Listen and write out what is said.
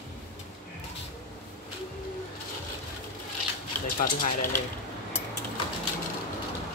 Đây pha thứ hai đây anh em.